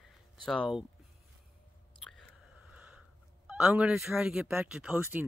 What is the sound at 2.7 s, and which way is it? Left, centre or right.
Speech, centre.